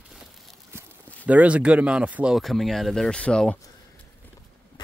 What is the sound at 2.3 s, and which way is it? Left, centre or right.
Speech, centre.